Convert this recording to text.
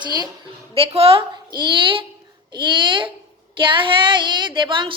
देखो ये क्या है? ये देवांश।